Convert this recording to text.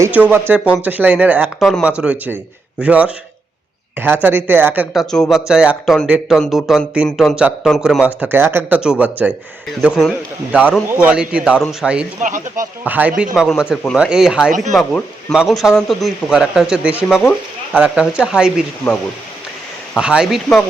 এই চৌবাচ্চায় 50 লাইনের 1 টন মাছ রয়েছে। ভিউয়ার্স, হ্যাচারিতে এক একটা চৌবাচ্চায় 1 ton, 1.5 ton, 2 ton, 3 ton, 4 ton করে মাছ থাকে এক একটা চৌবাচ্চায়। দেখুন, দারুণ কোয়ালিটি, দারুণ সাইজ হাইব্রিড মাগুর মাছের পোনা। এই হাইব্রিড মাগুর সাধারণত দুই প্রকার, একটা হচ্ছে দেশি মাগুর আর একটা হচ্ছে হাইব্রিড মাগুর। হাইব্রিড মাগুর।